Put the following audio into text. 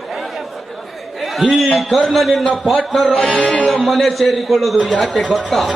ಈ ಕರ್ಣ ನಿನ್ನ ಪಾರ್ಟ್ನರ್ ಆಗಿ ನಮ್ಮ ಮನೆ ಸೇರಿಕೊಳ್ಳೋದು ಯಾಕೆ ಗೊತ್ತಾ?